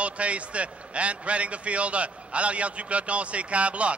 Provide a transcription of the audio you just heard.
Taste and threading the field. À l'arrière du peloton, c'est Cablock.